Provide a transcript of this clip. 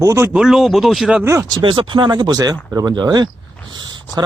못 오시더라도요. 집에서 편안하게 보세요. 여러분들.